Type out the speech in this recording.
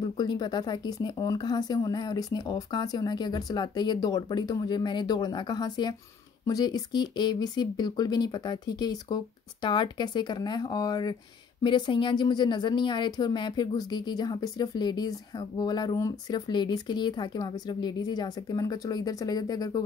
बिल्कुल नहीं पता था कि इसने ऑन कहाँ से होना है और इसने ऑफ़ कहाँ से होना है, कि अगर चलाते ये दौड़ पड़ी तो मुझे मैंने दौड़ना कहाँ से है। मुझे इसकी ABC बिल्कुल भी नहीं पता थी कि इसको स्टार्ट कैसे करना है। और मेरे सैया जी मुझे नज़र नहीं आ रहे थे और मैं फिर घुस गई कि जहाँ पे सिर्फ लेडीज़, वो वाला रूम सिर्फ लेडीज़ के लिए था कि वहाँ पे सिर्फ लेडीज़ ही जा सकते। मैंने कहा चलो इधर चले जाते, अगर कोई।